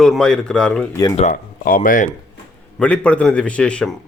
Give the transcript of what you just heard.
இருக்கிறார்கள் என்றார். ஆமென். வெளிப்படுத்தினது விசேஷம்.